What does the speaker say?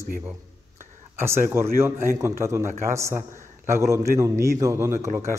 Vivo. Hasta el gorrión ha encontrado una casa, la golondrina un nido donde colocar.